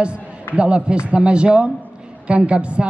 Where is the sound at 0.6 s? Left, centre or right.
Right.